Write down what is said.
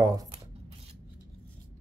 Off.